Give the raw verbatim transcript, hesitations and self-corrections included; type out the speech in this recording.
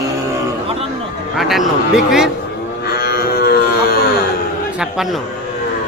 আটান্ন। বিক্রির? ছাপ্পান্ন।